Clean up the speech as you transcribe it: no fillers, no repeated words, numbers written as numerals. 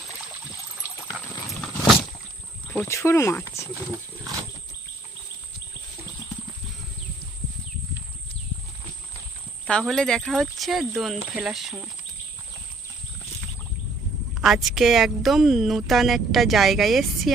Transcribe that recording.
প্রচুর মাছ। তাহলে দেখা হচ্ছে দোন ফেলার সময়। আজকে একদম নূতন একটা জায়গায় এসেছি।